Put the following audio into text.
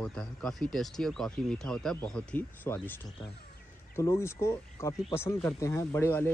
होता है, काफ़ी टेस्टी और काफ़ी मीठा होता है, बहुत ही स्वादिष्ट होता है। तो लोग इसको काफ़ी पसंद करते हैं। बड़े वाले।